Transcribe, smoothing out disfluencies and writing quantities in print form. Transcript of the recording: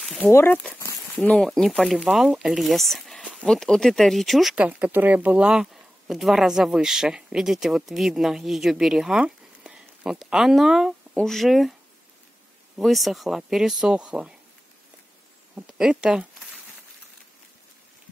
Город, но не поливал лес. Вот эта речушка, которая была в два раза выше. Видите, вот видно ее берега. Вот она уже высохла, пересохла. Вот это.